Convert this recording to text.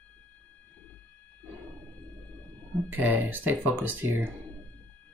Okay, stay focused here.